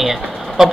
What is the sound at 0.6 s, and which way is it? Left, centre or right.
Speech, centre.